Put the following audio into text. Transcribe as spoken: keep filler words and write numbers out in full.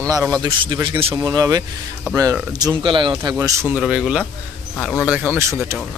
আর ওনার দুই পাশে কিন্তু সম্পূর্ণভাবে আপনার ঝুমকা লাগানো থাকবে, অনেক সুন্দর হবে এগুলা। আর ওনাটা দেখেন অনেক সুন্দর একটা ওড়না।